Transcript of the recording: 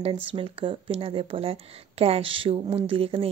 Condensed milk, പിന്നെ അതേപോലെ cashew, മുന്തിരിയൊക്കെ.